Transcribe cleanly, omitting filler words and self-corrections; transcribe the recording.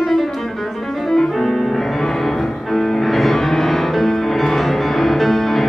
(no speech)